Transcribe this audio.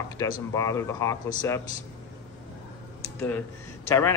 Doesn't bother the Hopliceps. The Tyrannosaurus.